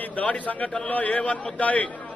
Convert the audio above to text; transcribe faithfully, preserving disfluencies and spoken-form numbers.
ఈ దాడి సంఘటనలో ఏ వన్ ముద్దాయి.